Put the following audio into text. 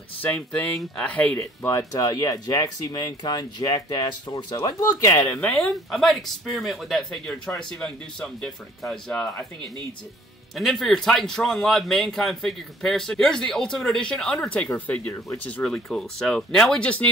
Same thing. I hate it. But, yeah, Jakze Mankind jacked ass torso. Like, look at it, man. I might experiment with that figure and try to see if I can do something different, because I think it needs it. And then for your Titantron Live Mankind figure comparison, here's the Ultimate Edition Undertaker figure, which is really cool. So now we just need